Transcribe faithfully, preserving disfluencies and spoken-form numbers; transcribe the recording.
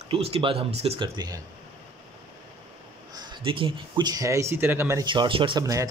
तो उसके बाद हम डिस्कस करते हैं। देखिए, कुछ है इसी तरह का, मैंने शॉर्ट शॉर्ट सा बनाया।